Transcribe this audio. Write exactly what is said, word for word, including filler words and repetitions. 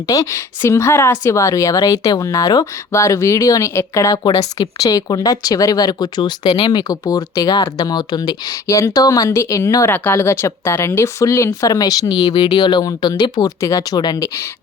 అంటే సింహరాశి వారు ఎవరైతే ఉన్నారో వారు వీడియోని ఎక్కడా కూడా స్కిప్ చేయకుండా చివరి వరకు చూస్తేనే మీకు పూర్తిగా అర్థమవుతుంది. ఎంతోమంది ఎన్నో రకాలుగా చెప్తారండి. ఫుల్ ఇన్ఫర్మేషన్ ఈ వీడియోలో ఉంటుంది, పూర్తిగా చూడండి.